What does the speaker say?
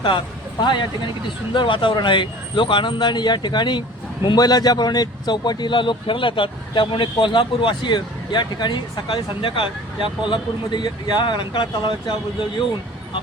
पहा, या ठिकाणी किती सुंदर वातावरण आहे. लोक आनंदाने या ठिकाणी मुंबईला ज्याप्रमाणे चौपाटीला लोक फिरायला येतात, त्यामुळे कोल्हापूरवासीय या ठिकाणी सकाळी संध्याकाळ या कोल्हापूरमध्ये या रंकाळा तलावाच्या बद्दल येऊन.